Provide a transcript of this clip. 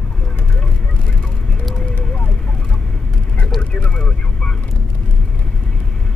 ¿Y por qué no me lo chupas?